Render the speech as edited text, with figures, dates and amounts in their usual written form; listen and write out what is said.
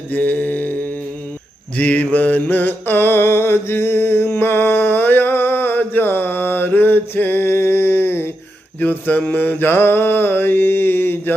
જીવન આજ માયા જાર છે, જો સમજાઈ.